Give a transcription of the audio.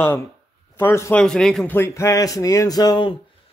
First play was an incomplete pass in the end zone.